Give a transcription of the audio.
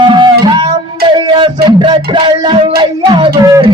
ராந்தைய சுற்றச்சலவையா.